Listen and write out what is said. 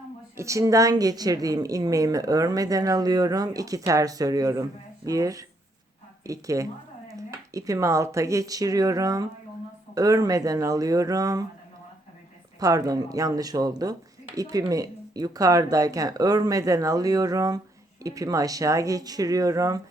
İçinden geçirdiğim ilmeğimi örmeden alıyorum. 2 ters örüyorum. 1, 2. İpimi alta geçiriyorum. Örmeden alıyorum. Pardon, yanlış oldu. İpimi yukarıdayken örmeden alıyorum. İpimi aşağı geçiriyorum.